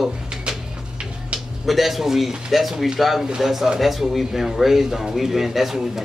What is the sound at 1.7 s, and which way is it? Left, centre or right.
Speech, centre.